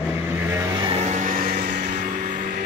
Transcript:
(no speech)